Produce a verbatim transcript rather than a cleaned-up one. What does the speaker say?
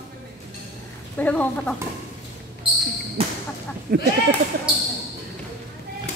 Pero mga patawa.